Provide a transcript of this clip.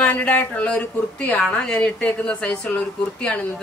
ആയിട്ടുള്ള ഒരു കുർത്തിയാണ് ഞാൻ ഇട്ടേക്കുന്ന സൈസുള്ള ഒരു കുർത്തിയാണ് ഇന്നത്തെ.